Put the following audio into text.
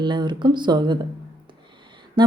എല്ലാവർക്കും സ്വാഗതം.